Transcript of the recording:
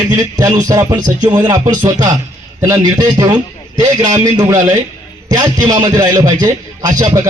दिली, त्यानुसार आपण सचिव महोदय, आपण स्वतः त्यांना निर्देश देऊन ते ग्रामीण रुग्णालय त्याच टीमामध्ये राहिलं पाहिजे अशा प्रकारे.